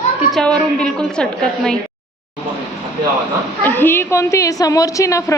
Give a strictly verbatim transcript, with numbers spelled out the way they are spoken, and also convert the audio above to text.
तिच्यावरून बिलकुल सटकत नाही. ही कोणती आहे? समोरची ना? फ्रंट.